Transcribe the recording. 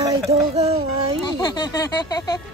動画はいい。